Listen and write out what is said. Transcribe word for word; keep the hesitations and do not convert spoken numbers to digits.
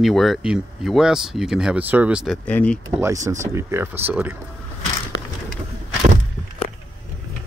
Anywhere in U S, you can have it serviced at any licensed repair facility.